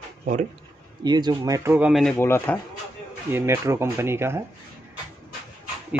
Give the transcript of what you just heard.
और ये जो मेट्रो का मैंने बोला था, ये मेट्रो कंपनी का है।